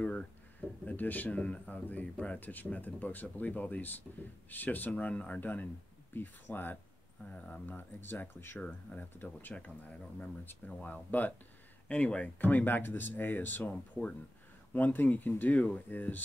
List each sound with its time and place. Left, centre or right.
0.0 s speech: left
10.7 s speech: centre
11.1 s speech: left
12.4 s speech: left